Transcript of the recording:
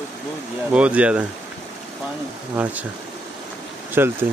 बहुत ज़्यादा है। पानी। अच्छा चलते हैं।